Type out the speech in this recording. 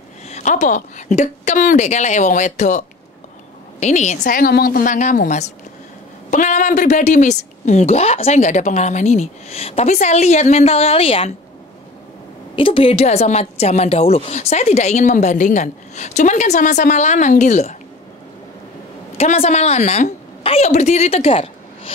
Apa? Dekem dek kelek wong wedok. Ini saya ngomong tentang kamu, Mas. Pengalaman pribadi, Miss. Enggak, saya enggak ada pengalaman ini. Tapi saya lihat mental kalian itu beda sama zaman dahulu. Saya tidak ingin membandingkan. Cuman kan sama-sama lanang gitu loh. Sama-sama lanang, ayo berdiri tegar.